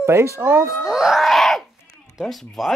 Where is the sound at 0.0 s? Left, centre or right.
Right.